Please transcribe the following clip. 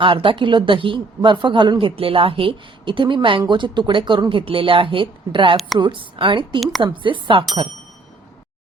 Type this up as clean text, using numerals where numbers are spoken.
अर्धा किलो दही बर्फ घालून घेतलेला आहे. इथे मी मँगोचे तुकडे करून घेतलेले आहेत, ड्रायफ्रुट्स आणि 3 चमचे साखर.